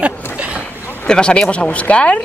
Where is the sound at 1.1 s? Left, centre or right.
Centre.